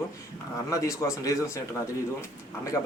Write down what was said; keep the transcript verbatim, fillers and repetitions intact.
అన్న తీసుకోవాల్సిన రీజన్స్ ఏంటో నాకు తెలియదు. అన్నకి.